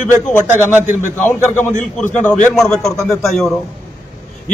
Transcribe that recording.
ಬೇಕು, ಹೊಟ್ಟೆಗೆ ಅನ್ನ ತಿನ್ಬೇಕು. ಅವ್ನ್ ಕರ್ಕೊಂಬಂದು ಇಲ್ಲಿ ಕೂರಿಸ್ಕೊಂಡು ಅವ್ರು ಏನ್ ಮಾಡ್ಬೇಕು ಅವ್ರ ತಂದೆ ತಾಯಿಯವರು?